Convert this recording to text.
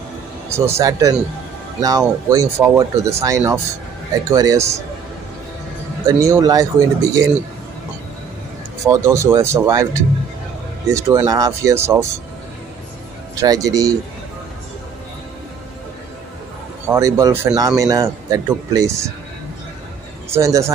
So Saturn now going forward to the sign of Aquarius, a new life going to begin for those who have survived these 2.5 years of tragedy, horrible phenomena that took place. So in the